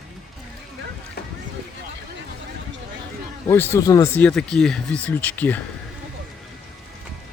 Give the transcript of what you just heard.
Ось тут у нас є такі віслючки.